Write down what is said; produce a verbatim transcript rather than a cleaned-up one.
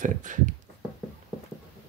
Taip.